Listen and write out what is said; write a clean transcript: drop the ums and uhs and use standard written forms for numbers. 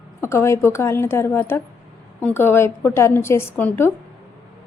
ఒకవైపు కాలిన తర్వాత ఇంకోవైపు టర్న్ చేసుకుంటూ.